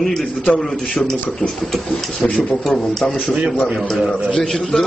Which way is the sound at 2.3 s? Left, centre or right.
Centre.